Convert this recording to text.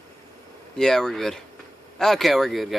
Yeah, we're good. Okay, we're good, guys.